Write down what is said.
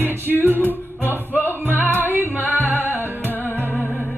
Get you off of my mind.